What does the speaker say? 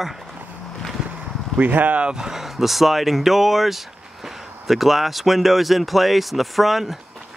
We have the sliding doors, the glass windows in place in the front.